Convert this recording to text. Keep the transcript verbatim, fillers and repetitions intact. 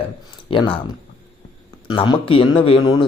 ஏன்னா நமக்கு என்ன வேணும்னு.